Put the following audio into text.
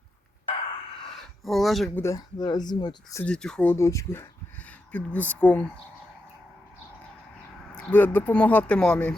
Олежик буде зараз зі мною тут сидіти у холодочку під бузком. Буде допомагати мамі.